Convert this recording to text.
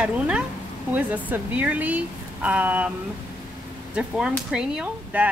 Aruna, who is a severely deformed cranial that